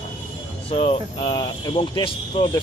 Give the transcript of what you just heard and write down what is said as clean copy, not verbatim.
So এবং test তো।